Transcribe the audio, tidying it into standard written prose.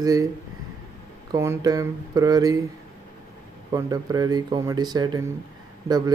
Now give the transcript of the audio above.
A contemporary comedy set in Dublin.